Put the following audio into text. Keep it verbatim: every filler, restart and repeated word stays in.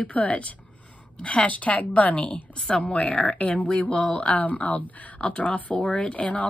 Put hashtag bunny somewhere, and we will, um, I'll, I'll draw for it, and I'll